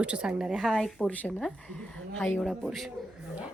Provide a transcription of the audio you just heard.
गोष्ट सांगणार आहे. हा एक पोर्शन, हा एवढा पोर्शन.